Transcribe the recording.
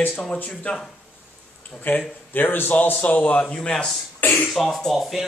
Based on what you've done. Okay? There is also UMass softball fan.